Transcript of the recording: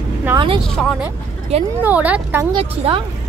நானு ஷானு, என்னோட தங்கச்சி தான்.